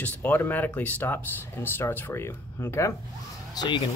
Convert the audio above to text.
Just automatically stops and starts for you, okay? So you can